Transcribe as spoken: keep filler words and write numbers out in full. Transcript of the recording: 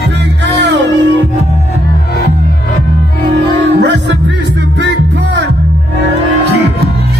Big L. Rest in peace to Big Pun. Yeah.